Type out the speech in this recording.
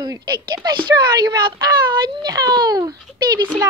Get my straw out of your mouth. Oh, no. Baby.